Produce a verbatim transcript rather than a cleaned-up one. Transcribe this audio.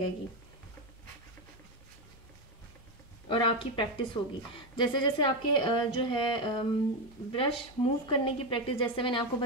लगेगी और आपकी प्रैक्टिस होगी। जैसे जैसे आपके जो है ब्रश मूव करने की प्रैक्टिस, जैसे मैंने आपको।